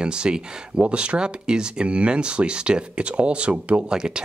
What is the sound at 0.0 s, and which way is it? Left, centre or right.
Speech, right.